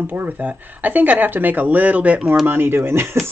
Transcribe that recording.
Board with that. I think I'd have to make a little bit more money doing this.